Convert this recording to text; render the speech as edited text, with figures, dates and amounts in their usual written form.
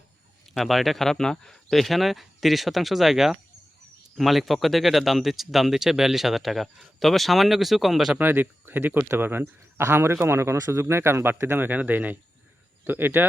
বাড়িটা খারাপ না। তো এখানে 30% জায়গা মালিক পক্ষ থেকে এটা দাম দিচ্ছে 42,000 টাকা। তবে সামান্য কিছু কম বেশ আপনারা এদিক এদিক করতে পারবেন, আহামরি কমানোর কোনো সুযোগ নেই, কারণ বাড়তি দাম এখানে দেয় নাই। তো এটা।